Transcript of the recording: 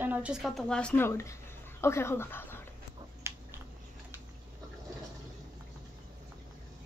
And I just got the last node. Okay, hold up, hold up.